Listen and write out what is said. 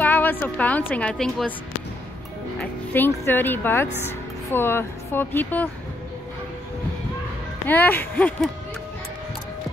Hours of bouncing, I think, was $30 for 4 people. Yeah.